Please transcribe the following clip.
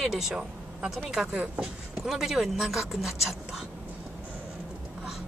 でしょ。まあ、とにかくこのビデオ長くなっちゃった。